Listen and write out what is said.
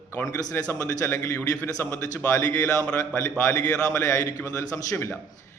കോൺഗ്രസിനെ സംബന്ധിച്ച് അല്ലെങ്കിൽ UDFിനെ സംബന്ധിച്ച് ബാലികേറാമലയായിരിക്കുമെന്നതിൽ സംശയമില്ല.